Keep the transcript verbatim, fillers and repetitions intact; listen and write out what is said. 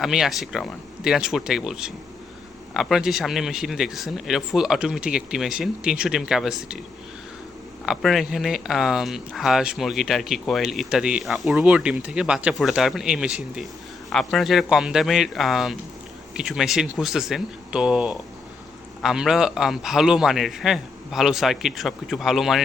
আমি আশিক রহমান, দিনাজপুর থেকে বলছি। আপনারা যে সামনে মেশিন দেখতেছেন, এটা ফুল অটোমেটিক একটি মেশিন, তিনশো ডিম ক্যাপাসিটির। আপনারা এখানে হাঁস, মুরগি, টার্কি, কয়েল ইত্যাদি উর্বর ডিম থেকে বাচ্চা ফোটাতে পারবেন এই মেশিন দিয়ে। আপনারা যারা কম দামের কিছু মেশিন খুঁজতেছেন, তো আমরা ভালো মানের, হ্যাঁ, ভালো সার্কিট, সব কিছু ভালো মানের।